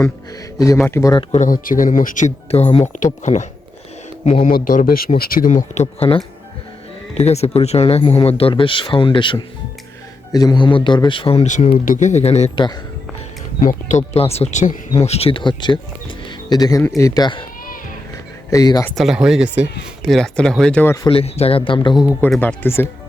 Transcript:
এই যে মাটি ভরাট করা হচ্ছে, এখানে মসজিদ দেওয়া, মক্তবখানা, মোহাম্মদ দরবেশ মসজিদ ও মক্তবখানা, ঠিক আছে, পরিচালনায় মোহাম্মদ দরবেশ ফাউন্ডেশন। এই যে মোহাম্মদ দরবেশ ফাউন্ডেশনের উদ্যোগে এখানে একটা মক্তব প্লাস হচ্ছে মসজিদ হচ্ছে। এই দেখেন, এই রাস্তাটা হয়ে গেছে। তো এই রাস্তাটা হয়ে যাওয়ার ফলে জায়গার দামটা হু হু করে বাড়তেছে।